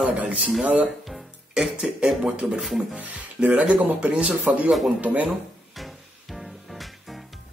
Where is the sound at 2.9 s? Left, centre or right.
Right.